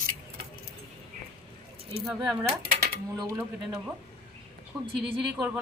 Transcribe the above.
এইভাবে আমরা মূলোগুলো কেটে নেব। খুব ঝিরিঝিরি করব।